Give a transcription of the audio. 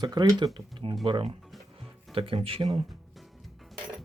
Закрити, тобто ми беремо таким чином.